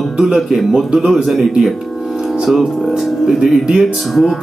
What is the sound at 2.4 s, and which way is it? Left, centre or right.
Speech, centre.